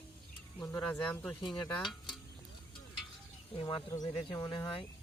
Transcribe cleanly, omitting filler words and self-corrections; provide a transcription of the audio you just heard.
বন্ধুরা, জ্যান্ত শিং এটা এই মাত্র বেড়েছে মনে হয়।